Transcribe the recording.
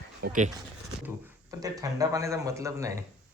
Okay. पण ते थंड पाण्याचा मतलब नाही.